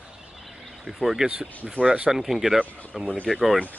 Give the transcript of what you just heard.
Before that sun can get up, I'm going to get going.